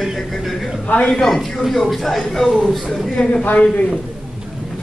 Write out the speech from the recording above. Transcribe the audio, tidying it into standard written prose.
했거든요. 방이병. 지금 역사가 없으니. 이게 방위병이.